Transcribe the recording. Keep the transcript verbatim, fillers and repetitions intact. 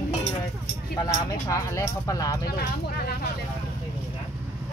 เลยปลาร้าไหมคะอันแรกเขาปลาร้าไหมลูก หมดเลยค่ะ เมนูนะ